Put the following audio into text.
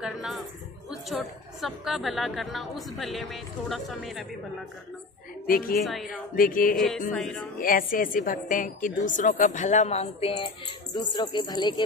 करना, उस छोट सबका भला करना, उस भले में थोड़ा सा मेरा भी भला करना। देखिए देखिए, ऐसे ऐसे भक्त हैं कि दूसरों का भला मांगते हैं, दूसरों के भले के।